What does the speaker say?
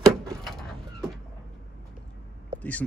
Decent.